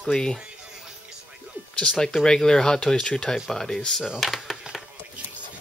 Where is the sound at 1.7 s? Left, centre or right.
Centre.